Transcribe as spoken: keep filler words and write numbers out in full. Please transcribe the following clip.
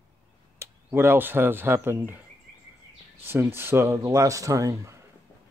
What else has happened since uh, the last time?